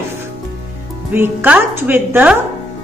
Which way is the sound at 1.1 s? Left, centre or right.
Centre.